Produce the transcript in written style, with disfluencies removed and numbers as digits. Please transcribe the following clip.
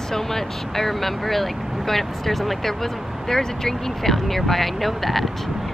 So much. I remember like going up the stairs, I'm like, there was a drinking fountain nearby, I know that.